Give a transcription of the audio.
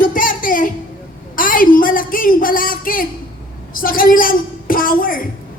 Duterte ay malaking balakid sa kanilang power.